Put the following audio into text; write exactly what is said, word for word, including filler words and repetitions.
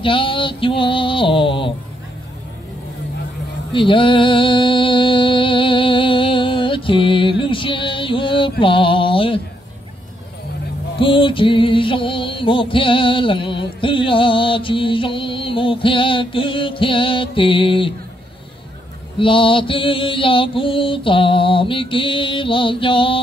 Giá chúa giờ chỉ lưu xe yếu lại cô chỉ rong một khe lần thứ chỉ rong một khe cứ khe tì là thứ ya cú ta mi kí lan cho.